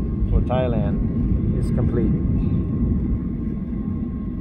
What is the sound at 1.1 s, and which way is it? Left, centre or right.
Vehicle, left.